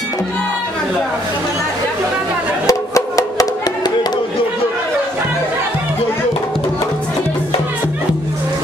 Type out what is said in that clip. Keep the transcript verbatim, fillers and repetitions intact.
Go, go, go. Go, go.